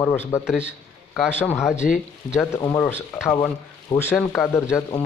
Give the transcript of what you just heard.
વર્ષ 32, કાસમ હાજી જત, ઉંમર વર્ષ 58, હુસેન કાદર જત, ઉંમર.